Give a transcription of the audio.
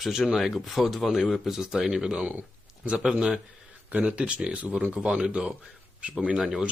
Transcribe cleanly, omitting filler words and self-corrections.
Przyczyna jego pofałdowanej łypy zostaje niewiadomą. Zapewne genetycznie jest uwarunkowany do przypominania.